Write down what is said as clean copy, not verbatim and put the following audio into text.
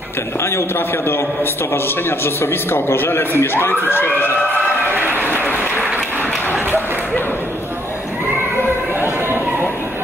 Ten anioł trafia do Stowarzyszenia Wrzosowisko Ogorzelec Mieszkańców Ogorzelca.